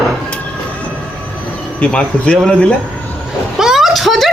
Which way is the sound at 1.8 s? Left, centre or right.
Centre.